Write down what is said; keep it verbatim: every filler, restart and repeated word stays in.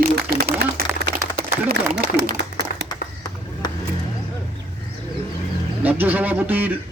পরিবর্তন করা, সেটা তো আমরা করব। রাজ্য সভাপতির।